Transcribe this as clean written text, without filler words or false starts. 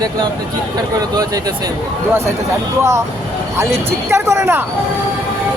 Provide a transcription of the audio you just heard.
দেখলাম আপনি চিৎকার করে দোয়া চাইতেছেন। দোয়া চাইতেছে, আমি দোয়া আলী চিৎকার করে না।